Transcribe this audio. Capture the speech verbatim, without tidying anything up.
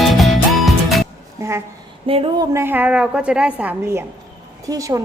นะคะในรูปนะคะเราก็จะได้สามเหลี่ยมที่ชน